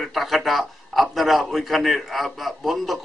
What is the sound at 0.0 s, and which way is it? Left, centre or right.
A man's voice, centre.